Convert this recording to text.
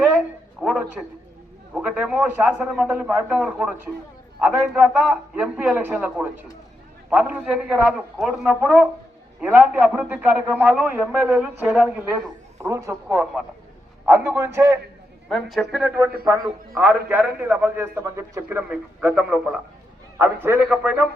Code వచ్చింది. ఒకటేమో శాసన మండలి మహబూబ్నగర్ కోడ్ వచ్చింది, అదైన తర్వాత ఎంపీ ఎలక్షన్ల కోడ్ వచ్చింది. పనులు చేయడానికి రాదు. కోడున్నప్పుడు ఎలాంటి అభివృద్ధి కార్యక్రమాలు ఎమ్మెల్యేలు చేయడానికి లేదు, రూల్స్ ఒప్పుకోవన్నమాట. అందుగురించే మేము చెప్పినటువంటి పనులు 6 గ్యారంటీలు అమలు చేస్తామని చెప్పి చెప్పినాం మీకు గతం లోపల. అవి చేయలేకపోయినాం.